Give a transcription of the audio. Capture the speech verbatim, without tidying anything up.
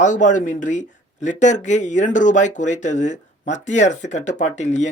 பாகுபாடுமின்றி லிட்டருக்கு இரண்டு ரூபாய் குறைத்தது. மத்திய அரசு கட்டுப்பாட்டில்.